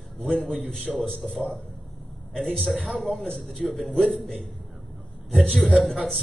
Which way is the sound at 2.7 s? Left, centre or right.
Centre.